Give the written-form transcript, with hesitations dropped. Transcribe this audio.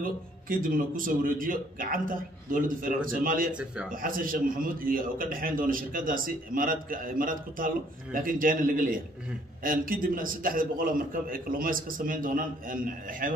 Kadibna kusoo wareejiyo gacanta dowladda federaalka Soomaaliya oo Xasan Sheekh Maxamuud iyo oo ka dhexeyn doono shirkadaasi Imaaraadka, Imaaraad ku taallo, laakiin China laga leeyahay. Kadibna 300 oo markab ay kalluumaysi ka sameyn doonaan xeebaha.